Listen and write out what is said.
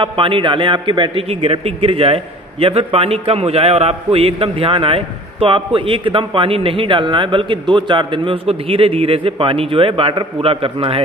आप पानी डालें, आपकी बैटरी की ग्रेविटी गिर जाए या फिर पानी कम हो जाए और आपको एकदम ध्यान आए, तो आपको एकदम पानी नहीं डालना है, बल्कि 2-4 दिन में उसको धीरे धीरे से पानी जो है वाटर पूरा करना है।